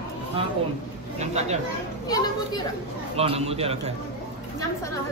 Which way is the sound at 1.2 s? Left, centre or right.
Right.